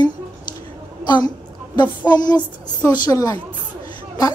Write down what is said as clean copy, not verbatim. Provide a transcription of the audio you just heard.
The foremost socialites that.